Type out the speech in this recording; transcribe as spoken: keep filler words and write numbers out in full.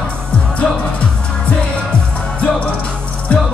Doba, take, doba, doba.